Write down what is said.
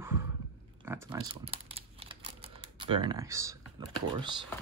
That's a nice one. Very nice. And of course,